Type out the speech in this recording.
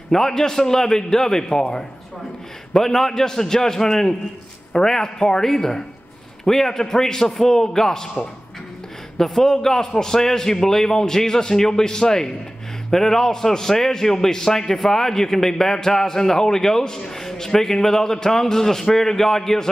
Not just the lovey-dovey part, but not just the judgment and wrath part either. We have to preach the full gospel. The full gospel says you believe on Jesus and you'll be saved. But it also says you'll be sanctified. You can be baptized in the Holy Ghost, speaking with other tongues as the Spirit of God gives.